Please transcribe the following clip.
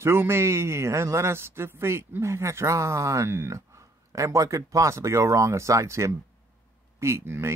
To me, and let us defeat Megatron. And what could possibly go wrong besides him beating me?